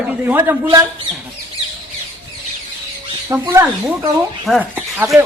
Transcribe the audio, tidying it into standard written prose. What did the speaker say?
હો ચંપુલાલ, ચંપુલાલ, હું કહું, આપણે.